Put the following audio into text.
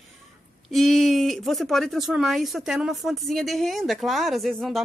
E você pode transformar isso até numa fontezinha de renda, claro, às vezes não dá.